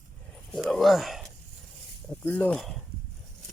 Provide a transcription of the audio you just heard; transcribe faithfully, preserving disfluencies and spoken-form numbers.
Dalawa. Tatlo.